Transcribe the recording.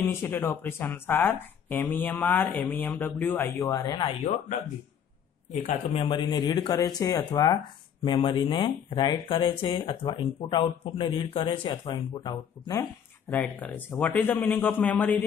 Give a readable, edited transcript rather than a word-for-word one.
Initiated operations are MEMR, MEMW, IOR and IOW. એ કાં તો મેમરીને રીડ કરે છે અથવા મેમરીને રાઇટ કરે છે અથવા ઇનપુટ આઉટપુટને રીડ કરે છે અથવા ઇનપુટ આઉટપુટને રાઇટ કરે છે. What is the meaning of memory?